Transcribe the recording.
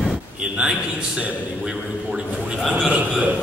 In 1970, we were importing 20. I'm going to put